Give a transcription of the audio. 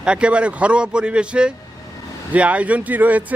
একেবারে ঘরোয়া পরিবেশে যে আয়োজনটি রয়েছে।